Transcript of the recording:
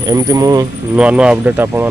ଏମିତି ମୁଁ ନୂଆ ନୂଆ ଅପଡ଼େଟ୍ ଆପଣ।